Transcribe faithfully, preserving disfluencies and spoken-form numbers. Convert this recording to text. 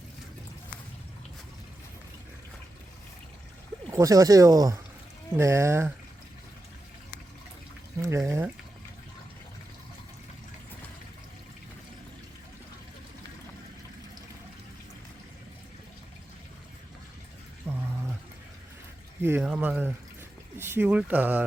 고생하세요. 네. 네. 아, 이게 아마 시월달.